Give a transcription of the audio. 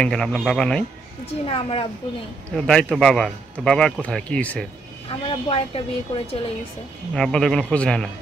কেন আপনার বাবা নাই? জি না, আমার আব্বু নেই। তো দায়িত্ব বাবার, তো বাবা কোথায়, কি হয়েছে? আমার আব্বু আরেকটা বিয়ে করে চলে গেছে। আপনাদের কোনো খোঁজ নেয় না?